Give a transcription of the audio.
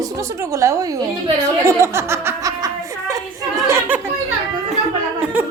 ছোট ছোট গোলা ওই।